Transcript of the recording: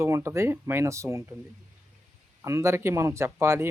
ఉంటుంది, మైనస్ ఉంటుంది. అందరికీ మనం చెప్పాలి.